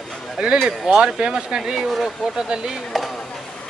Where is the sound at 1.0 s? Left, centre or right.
Right.